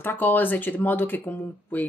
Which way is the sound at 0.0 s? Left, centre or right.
Left.